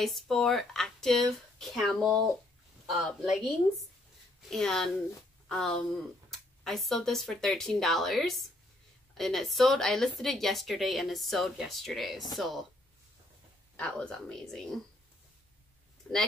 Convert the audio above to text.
Sport Active Camel leggings, and I sold this for $13, and it sold. I listed it yesterday and it sold yesterday, so that was amazing.